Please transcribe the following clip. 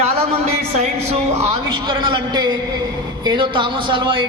చాలామంది సైన్సు ఆవిష్కరణలు అంటే ఏదో థామస్ అల్వా.